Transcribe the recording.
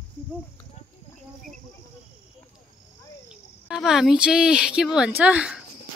अब हामी चाहिँ के पो भन्छ।